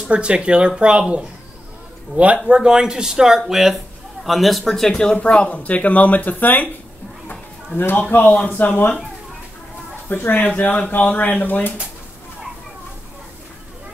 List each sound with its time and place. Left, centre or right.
0.1 s speech: centre
2.1 s speech: centre; by 6.7 s left
7.2 s a sound: left
8.5 s speech: left
10.0 s speech: left